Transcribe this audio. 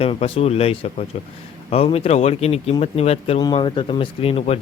તમે પશુ લઈ શકો છો. હવે મિત્રો, ઓળકીની કિંમતની વાત કરવામાં આવે તો તમે સ્ક્રીન ઉપર.